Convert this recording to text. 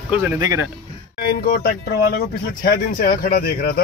कुछ नहीं दिख रहा। मैं इनको ट्रैक्टर वालों को पिछले 6 दिन से यहाँ खड़ा देख रहा था।